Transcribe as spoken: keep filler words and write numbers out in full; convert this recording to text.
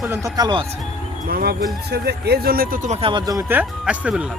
পর্যন্ত কালো আছে। মামা বলছে যে এই জন্যই তো তোমাকে আমার জমিতে আসতে বললাম।